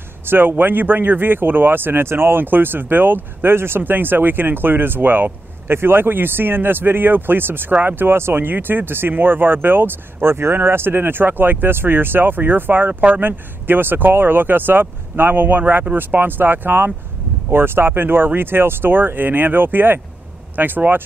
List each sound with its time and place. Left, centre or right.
0.3 s speech: right